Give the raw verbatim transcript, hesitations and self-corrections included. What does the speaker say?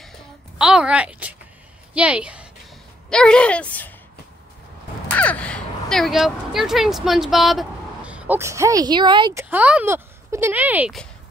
All right. Yay. There it is. Ah, there we go. Your turn, SpongeBob. Okay, here I come with an egg.